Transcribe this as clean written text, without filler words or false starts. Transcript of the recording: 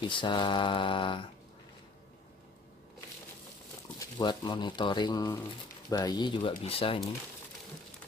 Bisa buat monitoring bayi juga bisa ini.